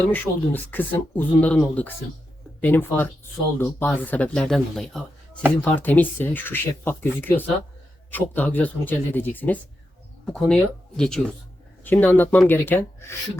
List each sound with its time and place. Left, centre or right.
0.1 s speech: centre